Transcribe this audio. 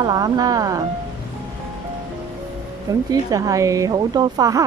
籃啦。總之就係好多花。